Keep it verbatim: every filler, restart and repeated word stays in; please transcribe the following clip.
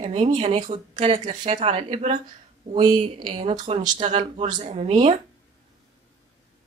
أمامي هناخد ثلاث لفات على الإبرة وندخل نشتغل غرزة أمامية.